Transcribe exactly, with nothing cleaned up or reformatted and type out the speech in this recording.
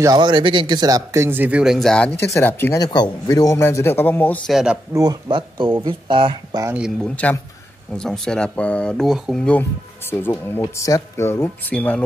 Chào bác đến với kênh kênh xe đạp, kênh review đánh giá những chiếc xe đạp chính hãng nhập khẩu. Video hôm nay giới thiệu các bác mẫu xe đạp đua Battle Vista ba nghìn bốn trăm, một dòng xe đạp đua khung nhôm, sử dụng một set group Shimano.